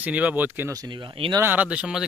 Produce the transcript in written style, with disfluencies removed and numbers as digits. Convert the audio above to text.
Siníba, bout ke no siníba. Iínoré añárar decór mazé.